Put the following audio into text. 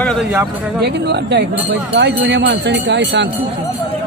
देखील वाटतं 1 रुपये काय जुन्या माणसाने काय सांगतो.